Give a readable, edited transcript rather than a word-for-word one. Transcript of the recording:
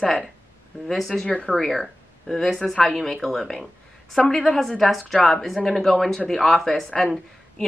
Said, this is your career. This is how you make a living. Somebody that has a desk job isn't going to go into the office and,